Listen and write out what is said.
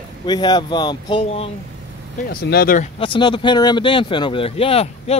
We have Polong. I think that's another Panorama Dan fan over there. Yeah,